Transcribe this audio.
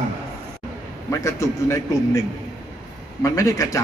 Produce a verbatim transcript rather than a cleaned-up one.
มันกระจุกอยู่ในกลุ่มหนึ่ง มันไม่ได้กระจาย